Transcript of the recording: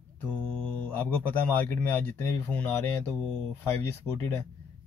तो आपको पता है मार्केट में आज जितने भी फ़ोन आ रहे हैं तो वो 5G supported हैं।